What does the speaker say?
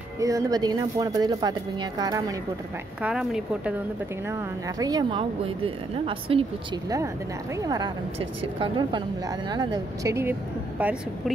இது வந்து பார்த்திங்கன்னா போன பதிவில் பார்த்துருப்பீங்க, காராமணி போட்டிருப்பேன். காராமணி போட்டது வந்து பார்த்திங்கன்னா நிறைய மாவு இது என்ன அஸ்வினி பூச்சி இல்லை, அது நிறைய வர ஆரம்பிச்சிருச்சு. கண்ட்ரோல் பண்ண முடியல. அதனால் அந்த செடியே பறிச்சு.